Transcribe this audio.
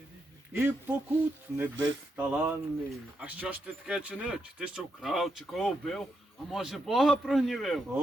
І покутник безталанний. А що ж ти таке чинив? Чи ти що вкрав, чи кого вбив? А може, Бога прогнівив?